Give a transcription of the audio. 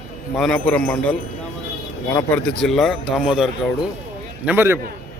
మదనాపురం మండల్, వనపర్తి జిల్లా, దామోదర్ గౌడు. నెంబర్ చెప్పు.